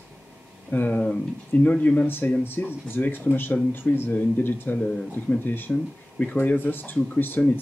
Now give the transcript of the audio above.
In all human sciences, the exponential increase in digital documentation requires us to question its